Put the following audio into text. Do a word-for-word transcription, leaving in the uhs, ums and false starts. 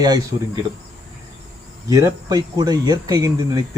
சுருங்கிடும். இறப்பை கூட இயற்கை என்று நினைத்து.